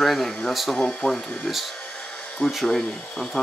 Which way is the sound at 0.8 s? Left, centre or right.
Centre.